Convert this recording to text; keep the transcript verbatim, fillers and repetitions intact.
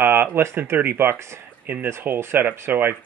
Uh, less than thirty bucks in this whole setup. So I've